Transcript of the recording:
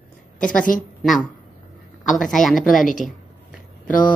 त्यसपछि नाउ अब चाहियो हामीलाई प्रोभाबिलिटी।